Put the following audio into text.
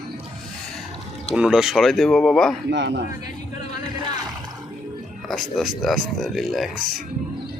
কোনোটা সরাই দেবো বাবা? না না। আস্তে আস্তে আস্তে, রিল্যাক্স।